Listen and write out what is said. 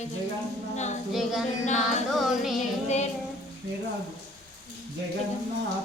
జగన్నాథుని. జగన్నాథ్.